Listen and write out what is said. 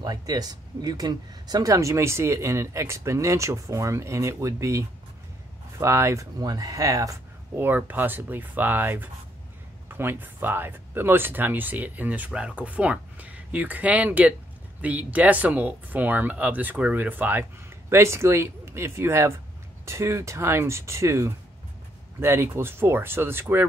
Like this. Sometimes you may see it in an exponential form, and it would be 5 1/2 or possibly 5.5. But most of the time you see it in this radical form. You can get the decimal form of the square root of 5. Basically, if you have 2 times 2, that equals 4. So the square